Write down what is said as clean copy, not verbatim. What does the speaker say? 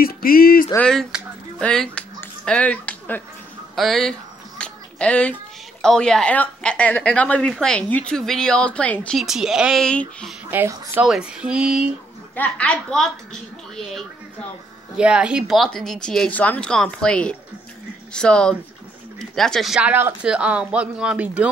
Peace. Hey, hey, hey, hey, hey, hey. Oh yeah, and I'm gonna be playing YouTube videos, playing GTA, and so is he. I bought the GTA, though. Yeah, he bought the GTA, so I'm just gonna play it. So that's a shout out to what we're gonna be doing.